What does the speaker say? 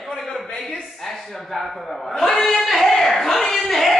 You want to go to Vegas? Actually, I'm down to play my watch. Honey in the hair! Honey in the hair!